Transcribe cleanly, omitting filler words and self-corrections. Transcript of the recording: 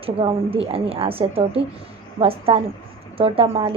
ఉంది అని ఆశతోటి వస్తాను. తోటమాలి.